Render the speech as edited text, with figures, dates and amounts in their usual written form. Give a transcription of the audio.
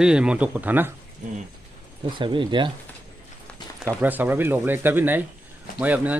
Mon dukh kotha na. To sabi etia kapra sapra bi lobole ekta bi nai. Moi apni khan.